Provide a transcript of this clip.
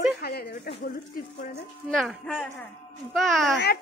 ওটা হলুদ টিপ করে দে। না। হ্যাঁ হ্যাঁ। বাহ।